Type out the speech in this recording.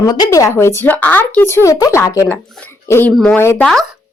মধ্যে দেয়া হয়েছিল, আর কিছু এতে লাগে না। এই ময়দা।